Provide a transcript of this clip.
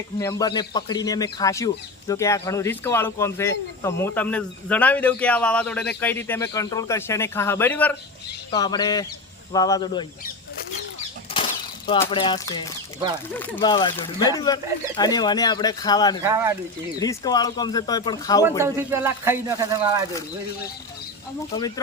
એક મેમ્બરને પકડીને અમે ખાસ્યું. જો કે આ ઘણું રિસ્ક વાળું કામ છે, તો હું તમને જણાવી દઉં કે આ વાવાઝોડાને કઈ રીતે અમે કંટ્રોલ કરશે અને ખા, બરાબર? તો આપણે વાવાઝોડું આવી ગયું. તો આપણે આ છે વાવાઝોડું, બરાબર? અને મને આપણે ખાવાનું ખાવાનું છે. રિસ્ક વાળું કામ છે તોય પણ ખાવું પડે. કોણ સૌથી પહેલા ખાઈ નાખે છે વાવાઝોડું, બરાબર? તો મિત્રો.